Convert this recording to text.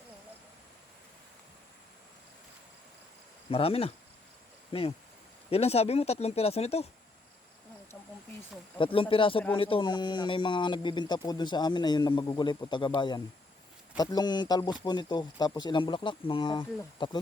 Marami na. Mayo. Ilan sabi mo? Tatlong piraso nito? 10 piso. Tatlong piraso po nito nung may mga nagbibinta po dun sa amin ayun na magugulay po tagabayan. Tatlong talbos po nito tapos ilang bulaklak? Mga Tatlo. Tatlo.